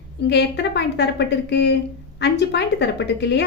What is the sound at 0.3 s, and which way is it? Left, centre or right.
A woman's voice, left.